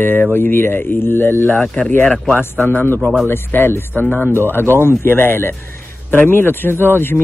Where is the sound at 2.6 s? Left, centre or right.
Left.